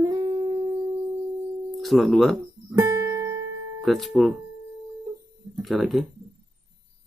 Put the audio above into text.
Senar 2 fret 10. Sekali lagi.